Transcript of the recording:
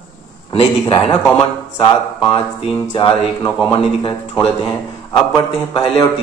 नहीं दिख रहा है ना कॉमन, 7 5 3 4 1 9 कॉमन नहीं दिख रहा है तो छोड़ देते हैं। अब बढ़ते हैं पहले और।